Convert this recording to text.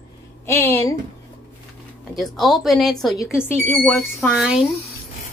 And I just open it so you can see it works fine.